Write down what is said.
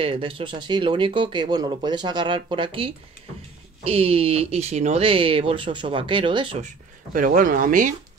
De estos así, lo único que, bueno, lo puedes agarrar por aquí y si no de bolso sobaquero de esos. Pero bueno, a mí.